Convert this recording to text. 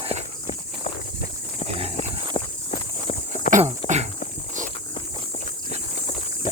Ayan.